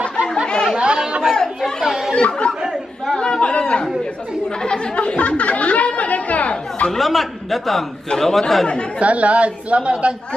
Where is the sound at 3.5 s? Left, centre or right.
Left.